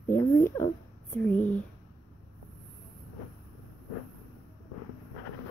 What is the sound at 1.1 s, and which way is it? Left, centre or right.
Speech, centre.